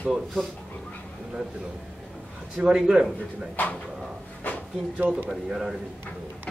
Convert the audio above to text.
ちょっとなんていうの、8割ぐらいも出てないと思うから、緊張とかでやられると。